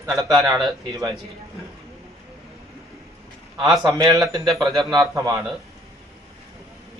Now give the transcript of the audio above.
നടത്താനാണ് തീരുമാനിച്ചിരിക്കുന്നത്. ആ സമ്മേളനത്തിന്റെ പ്രചരണാർത്ഥമാണ്.